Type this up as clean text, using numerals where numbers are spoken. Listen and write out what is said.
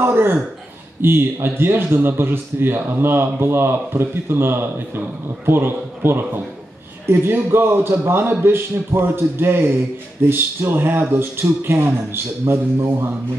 Powder. И одежда на божестве, она была пропитана этим порохом. If you go to Bana Bishnupur today, they still have those two cannons that Madan Mohan went.